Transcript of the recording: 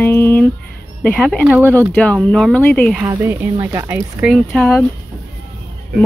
They have it in a little dome. Normally they have it in like an ice cream tub.